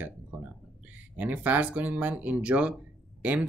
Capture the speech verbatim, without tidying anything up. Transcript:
می‌کنم. یعنی فرض کنید من اینجا M.